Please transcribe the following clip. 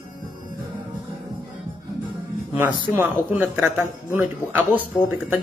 Ma suma o ku na trata, abos propi ku ta